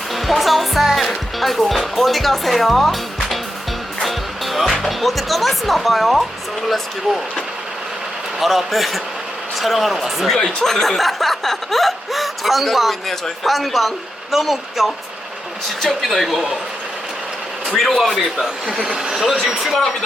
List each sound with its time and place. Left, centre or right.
0.1 s music: centre
0.9 s speech: centre
10.6 s speech: centre
17.7 s speech: centre